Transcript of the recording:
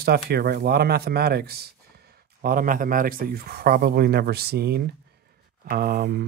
Stuff here, right? A lot of mathematics. A lot of mathematics that you've probably never seen.